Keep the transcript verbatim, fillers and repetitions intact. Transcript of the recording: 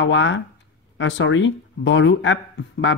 Uh, sorry, Boru F ba.